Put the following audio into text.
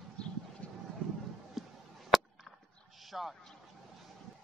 Shot.